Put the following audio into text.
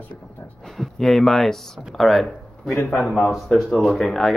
A couple times. Yay, mice. All right, we didn't find the mouse. They're still looking. I